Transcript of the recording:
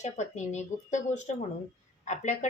पत्नीने गुप्त गोष्ट म्हणून आपल्याकडे.